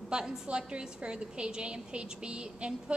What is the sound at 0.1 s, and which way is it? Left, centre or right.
A woman's voice, centre.